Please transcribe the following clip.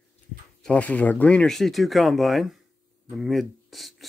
It's off of a Gleaner C2 combine, the mid